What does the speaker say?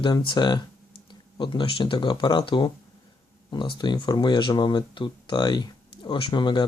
Siódemce odnośnie tego aparatu. On nas tu informuje, że mamy tutaj 8